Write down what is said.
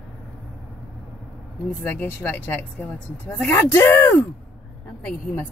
And he says, I guess you like Jack Skellington too. I was like, I do! I'm thinking he must